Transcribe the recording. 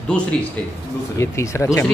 दूसरी स्टेज, ये तीसरा।